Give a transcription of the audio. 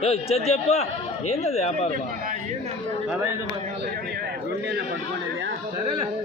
ఇచ్చేది చెప్పు, ఏంది అది వ్యాపారం? 15, 14. రెండేనా పట్టుకునేది? సరేలే.